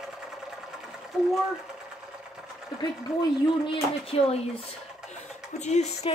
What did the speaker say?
For the big boy Union Achilles. Would you stay?